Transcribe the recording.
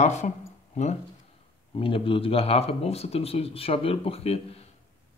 Né? Mini abridor de garrafa. É bom você ter no seu chaveiro porque